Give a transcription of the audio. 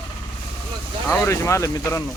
Average माल आहे मित्रांनो.